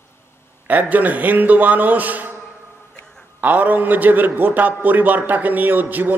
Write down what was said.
একজন হিন্দু মানুষ আওরঙ্গজেবের গোটা পরিবারটাকে নিয়েও জীবন।